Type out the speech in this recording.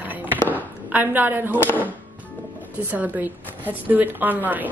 I'm not at home to celebrate. Let's do it online.